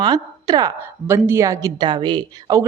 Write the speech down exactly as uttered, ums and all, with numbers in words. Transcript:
ಮಾತ್ರ ಬಂದಿಯಾಗಿದ್ದಾವೆ. ಅವುಗಳ.